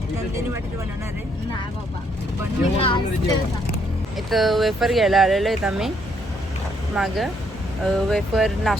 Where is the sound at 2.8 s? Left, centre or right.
Centre.